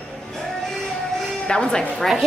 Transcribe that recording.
That one's like fresh.